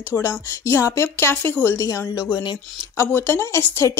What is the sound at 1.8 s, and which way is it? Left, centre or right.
Speech, left.